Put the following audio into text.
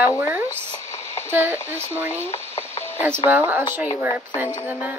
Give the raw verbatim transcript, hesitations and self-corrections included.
Flowers this morning as well. I'll show you where I planted them at.